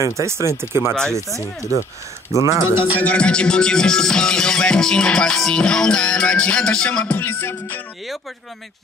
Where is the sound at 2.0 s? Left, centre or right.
Right.